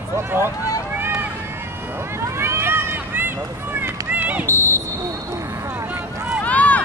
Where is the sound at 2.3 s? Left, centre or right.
Right.